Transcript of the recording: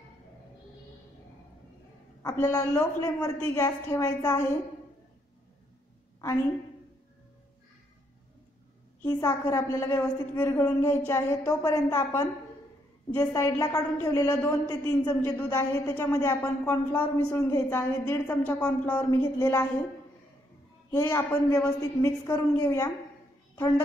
आपल्याला लो फ्लेमवरती गॅस ठेवायचा आहे आणि ही साखर आपल्याला व्यवस्थित विरघळून घ्यायची आहे. तोपर्यंत आपण जे साईडला काढून ठेवलेलं 2 ते 3 चमचे दूध आहे त्याच्यामध्ये आपण कॉर्नफ्लॉवर मिसळून घ्यायचा आहे. 1.5 चमचा कॉर्नफ्लॉवर मी घेतलेला आहे. हे आपण व्यवस्थित मिक्स करून घेऊया. थंड.